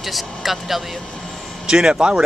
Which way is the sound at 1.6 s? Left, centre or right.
Centre.